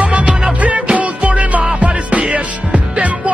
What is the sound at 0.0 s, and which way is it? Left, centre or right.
Music, right.